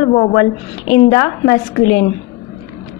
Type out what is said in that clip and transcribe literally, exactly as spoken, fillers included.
Vowel in the masculine.